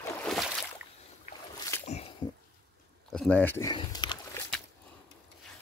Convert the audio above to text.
That's nasty.